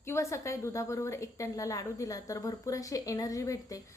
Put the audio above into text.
किंवा सकाळी दुधाबरोबर एक त्यांना लाडू दिला तर भरपूर अशी एनर्जी भेटते.